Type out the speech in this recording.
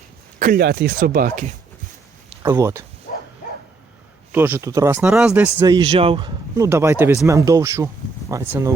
Кляті собаки. Вот. Тоже тут раз на раз десь заїжджав. Ну, давайте візьмемо довшу. Мається на